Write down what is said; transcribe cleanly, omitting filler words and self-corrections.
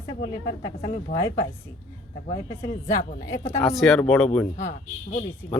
বললে পারে তার কাছে আমি ভয় পাইছি, তা ভয় পাইছি আমি যাবো না, এ কথা আসিয়ার বড় বোন। হ্যাঁ বলেছি।